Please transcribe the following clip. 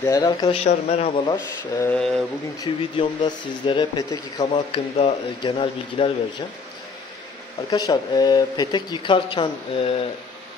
Değerli arkadaşlar merhabalar. Bugünkü videomda sizlere petek yıkama hakkında genel bilgiler vereceğim. Arkadaşlar petek yıkarken